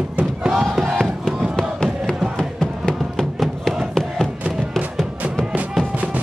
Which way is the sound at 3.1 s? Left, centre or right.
Centre.